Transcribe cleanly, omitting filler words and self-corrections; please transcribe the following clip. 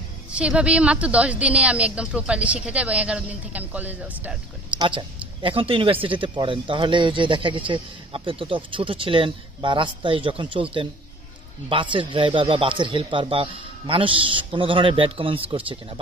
সেইভাবেই মাত্র 10 দিনে আমি একদম প্রপারলি শিখে যাই এবং 11 দিন থেকে আমি কলেজে স্টার্ট করি। আচ্ছা, এখন তো ইউনিভার্সিটিতে পড়েন, তাহলে ওই যে দেখা গেছে আপনি তো ছোট ছিলেন বা রাস্তায় যখন চলতেন বাসের ড্রাইভার বা বাসের হেল্পার বা মানুষ কোনো ধরনের ব্যাড কমেন্টস করছে কিনা?